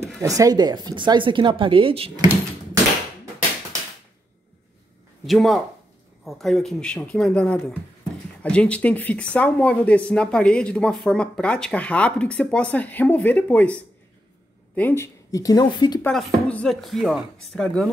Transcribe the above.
Essa é a ideia, fixar isso aqui na parede de uma... Ó, caiu aqui no chão aqui, mas não dá nada. A gente tem que fixar um móvel desse na parede de uma forma prática, rápida, que você possa remover depois. Entende? E que não fique parafusos aqui, ó, estragando.